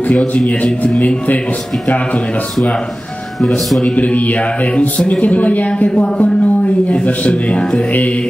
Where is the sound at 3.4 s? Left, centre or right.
Centre.